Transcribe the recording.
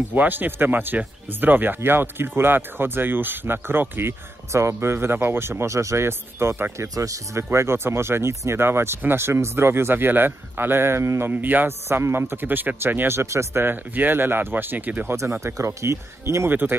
Właśnie w temacie zdrowia. Ja od kilku lat chodzę już na kroki, co by wydawało się może, że jest to takie coś zwykłego, co może nic nie dawać w naszym zdrowiu za wiele, ale no, ja sam mam takie doświadczenie, że przez te wiele lat właśnie, kiedy chodzę na te kroki, i nie mówię tutaj